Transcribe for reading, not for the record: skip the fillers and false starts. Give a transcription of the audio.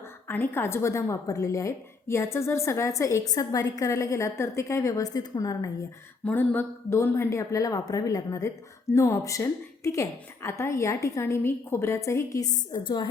आणि काजू बदाम वापरलेले आहेत. याचं जर सगळ्याचं एकसाथ बारीक करायला गेला तर ते काय व्यवस्थित होणार नाही आहे, म्हणून मग दोन भांडी आपल्याला वापरावी लागणार आहेत, नो ऑप्शन. ठीक आहे. आता या ठिकाणी मी खोबऱ्याचाही किस जो आहे.